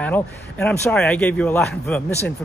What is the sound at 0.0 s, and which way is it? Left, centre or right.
Speech, centre.